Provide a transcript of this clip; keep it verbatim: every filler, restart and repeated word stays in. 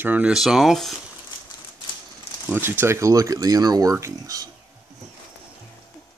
Turn this off. Let you take a look at the inner workings.